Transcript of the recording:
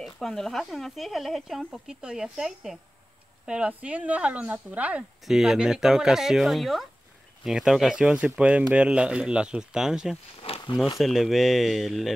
Cuando las hacen así se les echa un poquito de aceite, pero así no es a lo natural. Sí, en esta ocasión si pueden ver la sustancia, no se le ve.